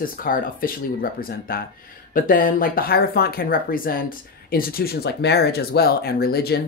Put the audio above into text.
Card officially would represent that. But then, like, the Hierophant can represent institutions like marriage as well, and religion.